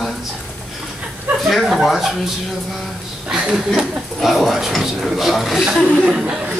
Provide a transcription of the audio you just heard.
Oz? Do you ever watch Wizard of Oz? I watch Wizard of Oz.